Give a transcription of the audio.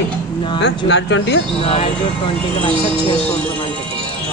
Narzo 20 है? Narzo 20 के भाई साहब 600 रुपये मान के।